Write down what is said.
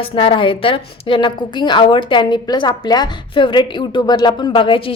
असणार आहे. तर ज्यांना कुकिंग आवडते आणि प्लस आपल्या फेवरेट यूट्यूबरला पण बघायची.